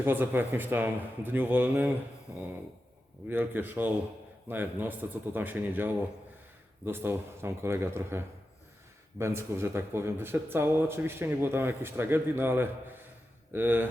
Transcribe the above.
Chodzę po jakimś tam dniu wolnym. O, wielkie show na jednostce, co to tam się nie działo. Dostał tam kolega trochę bęcków, że tak powiem. Wyszedł cało, oczywiście nie było tam jakiejś tragedii, no ale.